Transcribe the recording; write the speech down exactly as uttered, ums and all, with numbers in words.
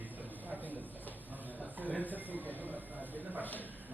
Starting.